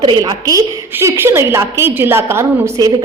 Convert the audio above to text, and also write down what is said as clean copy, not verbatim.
ಇಲಾಖೆ, ಶಿಕ್ಷಣ ಇಲಾಖೆ, ಜಿಲ್ಲಾ ಕಾನೂನು ಸೇವೆಗಳ.